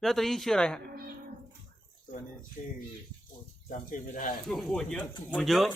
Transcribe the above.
แล้วตัวนี้ชื่ออะไรฮะ ตัวนี้ชื่อโอ้จำชื่อไม่ได้ วัวเยอะ มันเยอะ